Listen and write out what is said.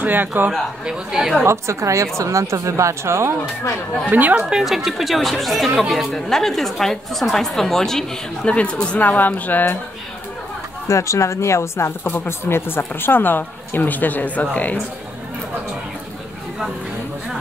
Że jako obcokrajowcom nam to wybaczą, bo nie mam pojęcia, gdzie podziały się wszystkie kobiety. No ale to są państwo młodzi, no więc uznałam, że... Znaczy nawet nie ja uznałam, tylko po prostu mnie tu zaproszono i myślę, że jest okej.